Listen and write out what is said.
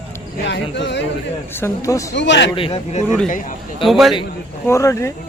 Santosh Kurude. Mobile कोरडे.